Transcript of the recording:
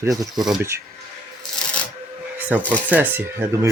Плиточку робить. Все в процесі. Я думаю,